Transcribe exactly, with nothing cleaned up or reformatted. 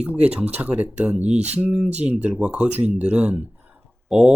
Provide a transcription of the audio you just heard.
미국에 정착을 했던 이 식민지인들과 거주인들은.